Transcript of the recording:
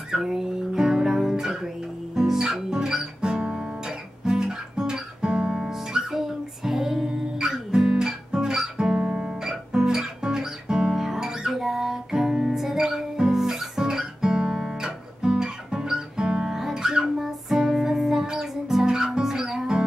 Staring out onto Gray Street. She thinks, hey, how did I come to this? I drew myself 1,000 times around.